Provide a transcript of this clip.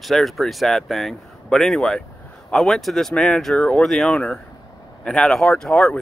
There's a pretty sad thing. But anyway, I went to this manager or the owner and had a heart-to-heart with